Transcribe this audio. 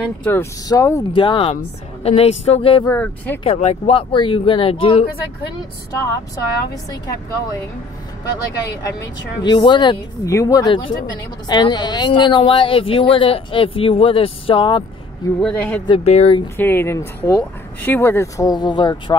Are so dumb, and they still gave her a ticket. Like, what were you gonna do? Well, because I couldn't stop, so I obviously kept going. But like, I made sure I was safe. You would have. I wouldn't have been able to stop. And you know what? If you would have stopped, you would have hit the barricade and she would have totaled her truck.